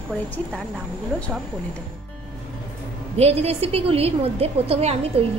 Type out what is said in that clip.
করেছি তার নামগুলো সব বলে দেবো। ভেজ রেসিপিগুলির মধ্যে প্রথমে আমি তৈরি